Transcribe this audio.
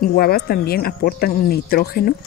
Guabas también aportan nitrógeno.